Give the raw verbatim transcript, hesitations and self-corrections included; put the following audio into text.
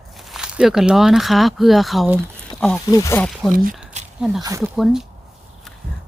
เปรี้ยวกันรอนะคะ เพื่อเขาออกลูกออกผล นั่นแหละค่ะทุกคน